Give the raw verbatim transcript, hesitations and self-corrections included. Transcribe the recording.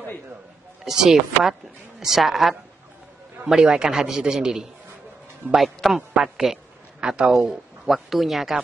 Sifat saat meriwayatkan hadis itu sendiri. Baik tempat kayak atau waktunya.